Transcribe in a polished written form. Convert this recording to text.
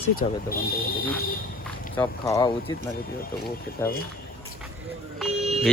চপের দোকান থেকে দেখি চপ খাওয়া উচিত না যদিও, তবুও খেতে হবে।